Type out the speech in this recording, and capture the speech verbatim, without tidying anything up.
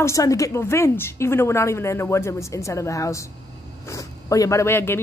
It's time to get revenge, even though we're not even in the woods, it was inside of a house. Oh yeah, by the way, I gave you.